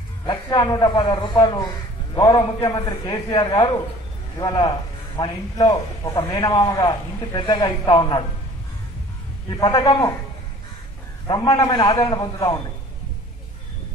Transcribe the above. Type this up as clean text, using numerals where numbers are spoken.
1,00,116 రూపాయలు గౌరవ ముఖ్యమంత్రి కేసీఆర్ గారు ఇవాళ మన ఇంట్లో ఒక మేనమామగా, ఇంటి పెద్దగా ఇస్తా ఉన్నాడు. ఈ పథకము బ్రహ్మాండమైన ఆదరణ పొందుతా ఉంది.